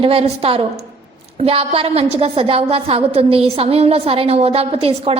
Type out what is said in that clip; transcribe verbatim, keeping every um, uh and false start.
నెరవేరుస్తారు. వ్యాపారం మంచిగా సజావుగా సాగుతుంది. ఈ సమయంలో సరైన ఓదార్పు తీసుకోవడం.